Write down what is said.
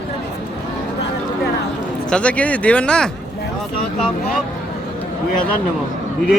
চাচা কি দিবেন না? 2000 নেবো।